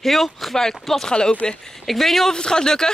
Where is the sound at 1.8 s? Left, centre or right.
Centre.